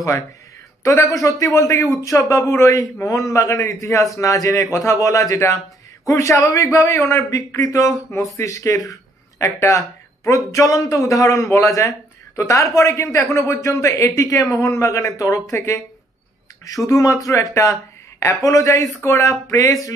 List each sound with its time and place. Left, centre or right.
0.8 s speech: left
16.6 s speech: left